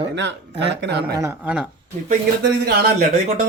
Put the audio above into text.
എന്നാ കണക്കിനാണ്. അണ. ഇപ്പൊ ഇങ്ങനത്തെ ഇത് കാണാനില്ല കേട്ടോ ഈ കൊട്ട.